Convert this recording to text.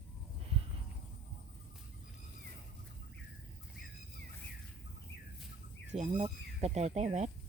เสียงนกกระแตแต้แวด